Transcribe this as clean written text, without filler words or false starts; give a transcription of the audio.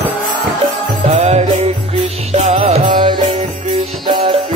Hare Krishna, Hare Krishna.